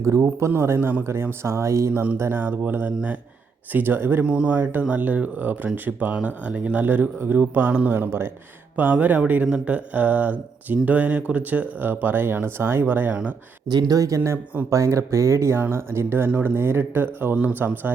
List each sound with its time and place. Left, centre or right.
0.0 s speech: right
1.9 s speech: right
2.1 s speech: right
2.4 s speech: right
4.2 s speech: centre
13.7 s speech: right